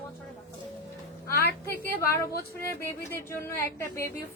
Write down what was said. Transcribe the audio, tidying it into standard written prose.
8 থেকে 12 বছরের বেবিদের জন্য একটা বেবি।